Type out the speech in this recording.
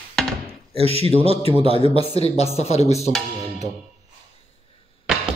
È uscito un ottimo taglio, basta fare questo movimento.